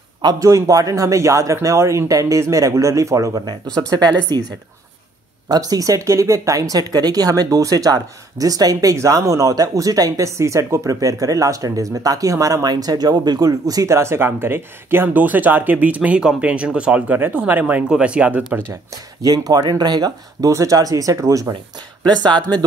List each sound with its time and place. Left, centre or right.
0.4 s speech: right
3.6 s speech: centre
3.9 s speech: right
7.4 s speech: right
8.9 s speech: right
13.5 s speech: right
17.8 s speech: centre
19.2 s speech: right
22.0 s speech: right